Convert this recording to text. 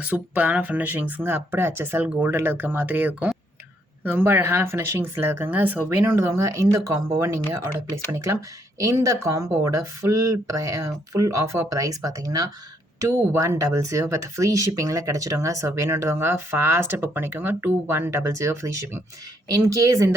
சூப்பரான ஃபினிஷிங்ஸுங்க. அப்படியே ஹெச்எஸ்எல் கோல்டில் இருக்க மாதிரியே இருக்கும். ரொம்ப அழகான ஃபினிஷிங்ஸில் இருக்குங்க. ஸோ வேணுன்றவங்க இந்த காம்போவை நீங்கள் ஆர்டர் ப்ளேஸ் பண்ணிக்கலாம். இந்த காம்போவோட full offer price பார்த்தீங்கன்னா 2100 வித் ஃப்ரீ ஷிப்பிங்கில் கிடச்சிடுங்க. ஸோ வேணுன்றவங்க ஃபாஸ்ட்டாக புக் பண்ணிக்கோங்க. 2100 free shipping. In case இந்த